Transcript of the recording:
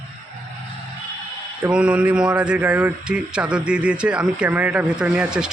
এবং নন্দী মহারাজের গায়েও একটি চাদর দিয়ে দিয়েছে। আমি ক্যামেরাটা ভেতরে নেওয়ার চেষ্টা।